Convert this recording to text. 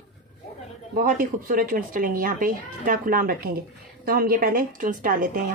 बहुत ही खूबसूरत चुन्स डलेंगी यहाँ पे, इतना खुला हम रखेंगे। तो हम ये पहले चुन्स डाल लेते हैं।